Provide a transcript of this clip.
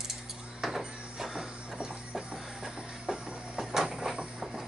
(no speech)